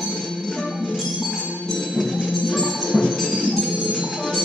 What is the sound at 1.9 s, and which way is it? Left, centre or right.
Music, centre.